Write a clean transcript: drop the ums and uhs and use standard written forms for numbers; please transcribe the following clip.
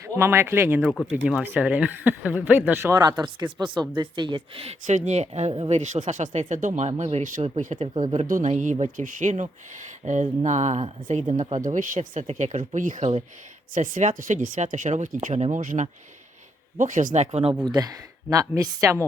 Мама як Ленін руку піднімав все время. Видно, що ораторські способності є. Сьогодні вирішили, Саша остається вдома, а ми вирішили поїхати в Келеберду на її батьківщину. Заїдемо на кладовище, все-таки, я кажу, поїхали. Це свято, сьогодні свято, що робити нічого не можна. Бог його знає, як воно буде. На місця.